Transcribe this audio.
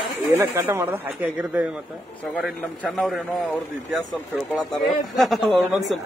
ಏನ ಕಟ್ಟ ಮಾಡ್ದ ಹಾಕಿ ಹಾಕಿರ್ತೇವೆ. ಮತ್ತೆ ಸೌಕರ್ ಇಲ್ಲಿ ನಮ್ ಚೆನ್ನವ್ರ ಏನೋ ಅವ್ರದ್ದು ಇತಿಹಾಸ ಸ್ವಲ್ಪ ತಿಳ್ಕೊಳತ್ತಾರ, ಅವ್ರನ್ನೊಂದ್ ಸ್ವಲ್ಪ.